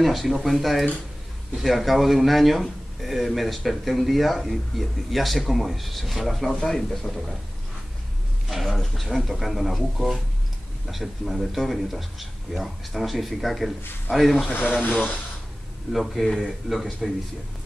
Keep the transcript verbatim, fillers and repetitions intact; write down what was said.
Así lo cuenta él, dice, al cabo de un año eh, me desperté un día y, y ya sé cómo es. Se fue a la flauta y empezó a tocar. Ahora lo escucharán tocando Nabucco, la séptima de Beethoven y otras cosas. Cuidado, esto no significa que... El... Ahora iremos aclarando lo que, lo que estoy diciendo.